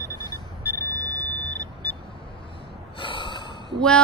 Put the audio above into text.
Well,